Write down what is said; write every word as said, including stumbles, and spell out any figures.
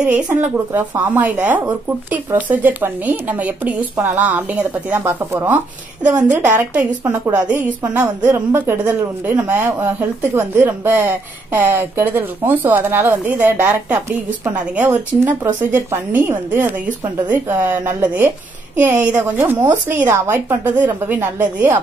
ரேஷன்ல கொடுக்குற ஃபார்ம் ஆயில ஒரு குட்டி ப்ரொசீஜர் பண்ணி நம்ம எப்படி யூஸ் பண்ணலாம் அப்படிங்கிறத பத்தி தான் பார்க்க போறோம். இதை வந்து டைரக்டா யூஸ் பண்ணக்கூடாது. யூஸ் பண்ணா வந்து ரொம்ப கெடுதல் உண்டு, நம்ம ஹெல்த்துக்கு வந்து ரொம்ப கெடுதல் இருக்கும். ஸோ அதனால வந்து இதை டைரக்டா அப்படியே யூஸ் பண்ணாதீங்க. ஒரு சின்ன ப்ரொசீஜர் பண்ணி வந்து அதை யூஸ் பண்றது நல்லது. இதை கொஞ்சம் மோஸ்ட்லி இதை அவாய்ட் பண்றது ரொம்பவே நல்லது.